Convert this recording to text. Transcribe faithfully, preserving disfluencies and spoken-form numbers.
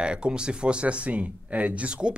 É como se fosse assim, é, desculpa.